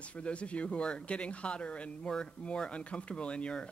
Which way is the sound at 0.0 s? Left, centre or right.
Left.